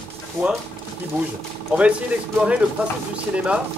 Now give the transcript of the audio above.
points qui bougent. On va essayer d'explorer le principe du cinéma.